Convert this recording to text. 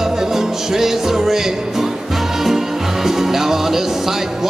Chase the rain. Now on the sidewalk.